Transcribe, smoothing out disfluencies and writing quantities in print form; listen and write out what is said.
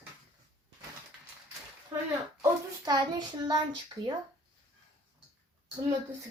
Sonra 30 tane şundan çıkıyor. Bunun adı.